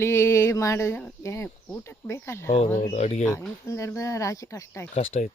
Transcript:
ಮಾಡೋದು ಊಟಕ್ಕೆ ಬೇಕಲ್ಲ. ಹೌದು ಹೌದು, ಅಡಿಗೆ. ಆಗಿನ ಸಂದರ್ಭ ರಾಶಿ ಕಷ್ಟ ಆಯ್ತು. ಕಷ್ಟ ಇತ್ತು.